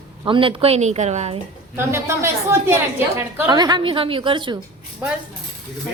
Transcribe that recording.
અમને તો કોઈ નહીં કરવા આવે. તમે સો દેરાણી જેઠાણી કરો. અમે હામ્યું હામ્યું કરશું. બસ.